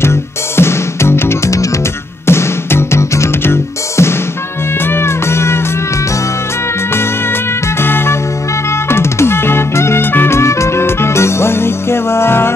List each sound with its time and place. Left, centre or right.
0.0 s music: left
6.9 s music: left